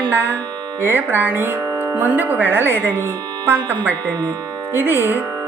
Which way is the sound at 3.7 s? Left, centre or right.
Left.